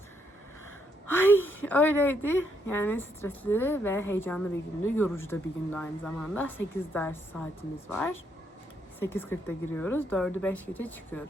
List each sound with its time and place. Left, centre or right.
1.0 s a woman's voice: centre